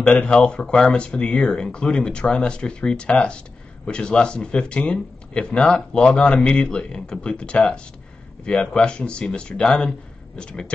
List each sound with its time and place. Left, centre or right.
0.0 s speech: left